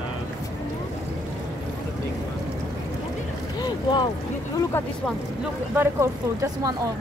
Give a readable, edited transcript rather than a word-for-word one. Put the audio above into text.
Wow, you look at this one. Look, very colorful. Just one.